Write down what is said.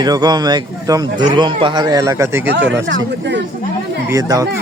এরকম একদম দুর্গম পাহাড় এলাকা থেকে চলে আসছি বিয়ের দাওয়াত।